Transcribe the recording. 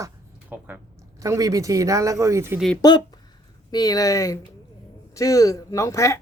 ครบครับ ทั้ง VBT นะ แล้วก็ VTD ปุ๊บ นี่เลย ชื่อน้องแพะ